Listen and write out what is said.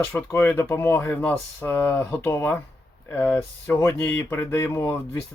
Швидкої допомоги в нас готова. Сьогодні її передаємо в 200.